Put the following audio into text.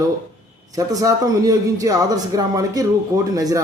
100% వినియోగించే ఆదర్శ గ్రామానికి రూ. కోటి నజరానా.